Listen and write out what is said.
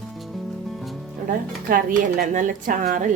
ഇവിടെ കറിയെല്ലാം നല്ല ചാറെല്ലാം.